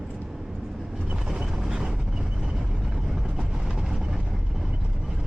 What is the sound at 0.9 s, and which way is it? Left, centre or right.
Vehicle, right.